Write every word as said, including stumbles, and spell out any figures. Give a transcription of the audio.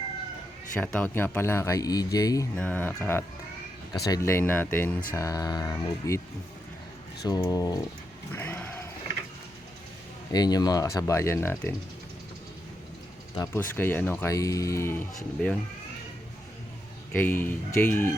Shoutout nga pala kay E J na ka, ka-sideline natin sa Move It. So ayun yung mga kasabayan natin. Tapos kay ano, kay sino ba yun? Kay J.